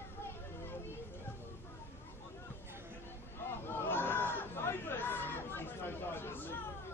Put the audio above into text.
Divers!